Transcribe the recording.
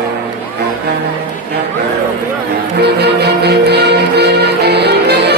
(no speech)